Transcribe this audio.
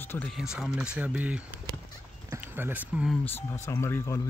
तो देखिए सामने से अभी पहले सांभर की कॉल।